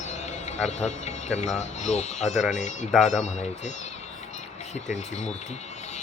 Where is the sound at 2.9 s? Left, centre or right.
Centre.